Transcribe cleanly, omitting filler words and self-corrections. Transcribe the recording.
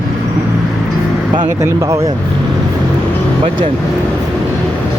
Pangit na limbawa yan. Ba't yan?